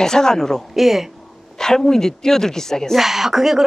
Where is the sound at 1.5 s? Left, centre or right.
Centre.